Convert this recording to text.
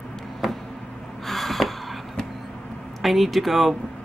I need to go.